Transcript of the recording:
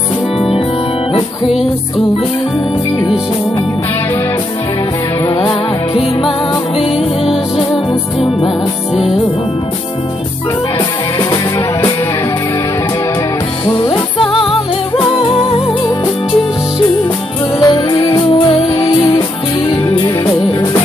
A crystal vision. I keep my visions to myself. Well, it's only right that you should play the way you feel it.